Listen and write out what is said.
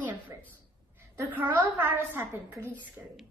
And friends, the coronavirus has been pretty scary.